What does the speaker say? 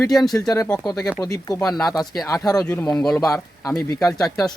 টিভিটেন শিলচরের পক্ষ থেকে প্রদীপ কুমার নাথ। আজকে 18 জুন মঙ্গলবার আমি বিকাল 4টার।